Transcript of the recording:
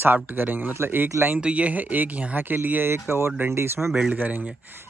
Shaft करेंगे। मतलब एक लाइन तो ये है, एक यहाँ के लिए एक और डंडी इसमें बिल्ड करेंगे।